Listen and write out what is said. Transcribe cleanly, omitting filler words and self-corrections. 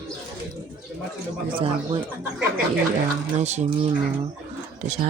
ဇာပွင့်အေးအောင်နှိုင်းယှဉ်မြင့်မိုရ်တခြား။